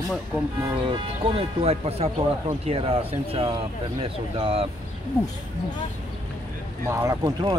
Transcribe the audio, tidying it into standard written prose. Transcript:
Come tu hai passato la frontiera senza permesso da Bus, bus. Ma la controllo.